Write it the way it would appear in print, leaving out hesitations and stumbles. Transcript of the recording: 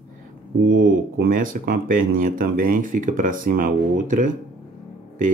O O começa com a perninha também, fica para cima a outra. P.